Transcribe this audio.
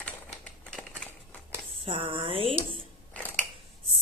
5.